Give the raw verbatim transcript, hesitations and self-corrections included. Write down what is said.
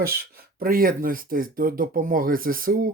Приєднуйтесь до допомоги З С У.